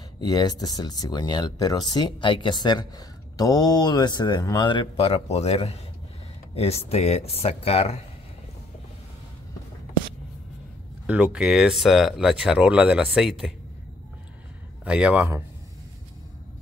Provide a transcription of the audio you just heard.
Y este es el cigüeñal. Pero sí hay que hacer todo ese desmadre para poder sacar lo que es la charola del aceite ahí abajo.